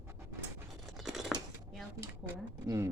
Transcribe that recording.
แจ่วพริกผง